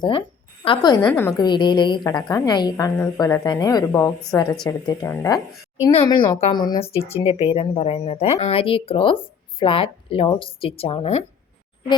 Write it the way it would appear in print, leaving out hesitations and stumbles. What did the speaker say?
അപ്പോൾ ഇന്ന് നമുക്ക് വീഡിയോയിലേക്ക് കടക്കാം. ഞാൻ ഈ കാണുന്നത് പോലെ തന്നെ ഒരു ബോക്സ് വരച്ചെടുത്തിട്ടുണ്ട്. ഇന്ന് നമ്മൾ നോക്കാൻ പോകുന്ന സ്റ്റിച്ചിന്റെ പേരെന്ന് പറയുന്നത് ആരി cross flat load സ്റ്റിച്ചാണ്. ഇത്.